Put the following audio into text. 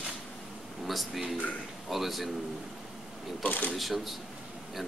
Must be always in top conditions. And